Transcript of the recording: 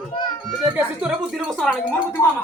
গেছিস তোর বুদ্ধি নেবো সারা নাকি মোর বুদ্ধি কম।